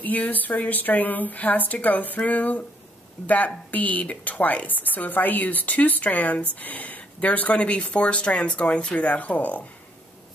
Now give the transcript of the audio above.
Use for your string has to go through that bead twice. So if I use 2 strands, there's going to be 4 strands going through that hole.